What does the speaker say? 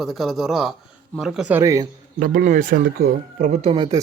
పథకాల ద్వారా మరొకసారి డబ్బులను వేసేందుకు ప్రభుత్వం అయితే.